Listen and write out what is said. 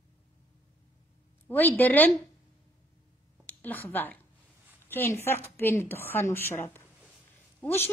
Wa i d-rren lexbar. كاين فرق بين الدخان والشراب. واش.